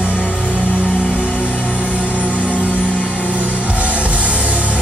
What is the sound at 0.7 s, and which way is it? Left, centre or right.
Music, right.